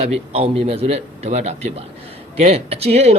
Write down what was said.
ပြီးအောင်မြင်မယ်ဆိုတဲ့တပတ်တာဖြစ်ပါတယ်။ကဲအချစ်ရေးအိမ်